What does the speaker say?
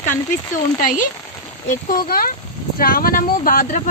కనిపిస్తూ ఉంటాయి. ఎక్కువగా శ్రావణము, భాద్రపద.